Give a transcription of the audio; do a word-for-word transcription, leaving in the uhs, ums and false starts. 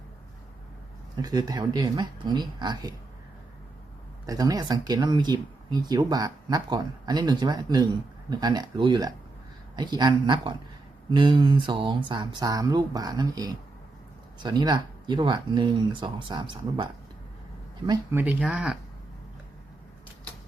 นั่นคือแถวเดียวเห็นไหมตรงนี้โอเค แต่ตรงนี้สังเกตว่ามันมีกี่มีกี่ลูกบาศก์นับก่อน อันนี้หนึ่งใช่ไหมหนึ่งหนึ่งอันเนี่ยรู้อยู่แหละ อันนี้กี่อันนับก่อนหนึ่งสองสามสามลูกบาศก์นั่นเอง ส่วนนี้ล่ะกี่ลูกบาศก์หนึ่งสองสามสามลูกบาศก์ เห็นไหมไม่ได้ยาก